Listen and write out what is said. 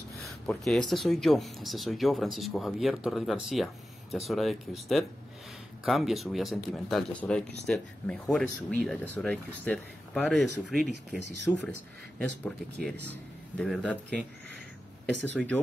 Porque este soy yo, Francisco Javier Torres García. Ya es hora de que usted cambie su vida sentimental, ya es hora de que usted mejore su vida, ya es hora de que usted pare de sufrir y que si sufres es porque quieres. De verdad que este soy yo.